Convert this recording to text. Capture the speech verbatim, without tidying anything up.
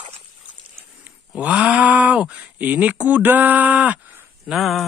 Wow, ini kuda. Nah.